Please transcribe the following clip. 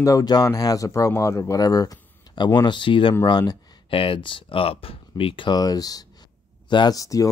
Though John has a ProMod or whatever, I want to see them run heads up because that's the